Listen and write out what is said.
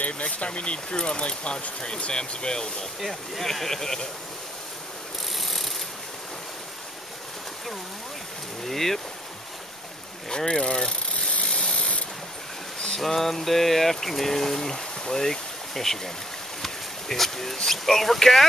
Dave, next time you need crew on Lake Pontchartrain, Sam's available. Yeah. Yep. Here we are. Sunday afternoon, Lake Michigan. It is overcast.